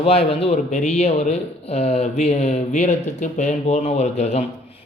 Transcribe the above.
செவ்வாய் வந்து ஒரு பெரிய ஒரு வீரத்துக்கு பெயர் போன ஒரு கிரகம்.